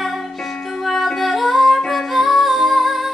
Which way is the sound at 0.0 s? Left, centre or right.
Centre.